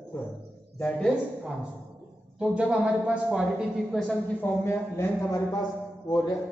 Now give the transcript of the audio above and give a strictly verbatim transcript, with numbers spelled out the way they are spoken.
Twelve, that is answer. तो जब हमारे पास क्वाड्रेटिक इक्वेशन की फॉर्म में लेंथ हमारे पास वो।